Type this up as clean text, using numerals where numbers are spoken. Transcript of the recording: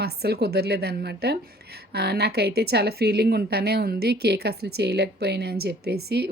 అస్సలు కుదరలేదనమాట. నాకైతే చాలా ఫీలింగ్ ఉంటానే ఉంది, కేక్ అసలు చేయలేకపోయాను అని చెప్పేసి.